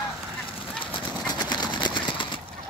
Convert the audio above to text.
(no speech)